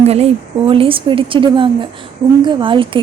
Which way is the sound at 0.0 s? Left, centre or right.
Right.